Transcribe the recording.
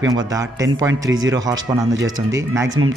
వద్ద 10.30 horse power అందజేస్తుంది. Maximum.